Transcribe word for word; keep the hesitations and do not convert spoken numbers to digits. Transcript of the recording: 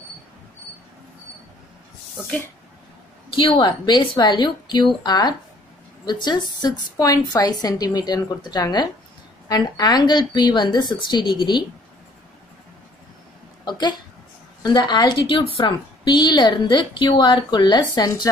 Okay, Q R base value Q R which is six point five centimeter கொடுத்துட்டாங்க. And angle P வந்து sixty degree. Okay, அந்த altitude from P ல இருந்து Q R குள்ள central.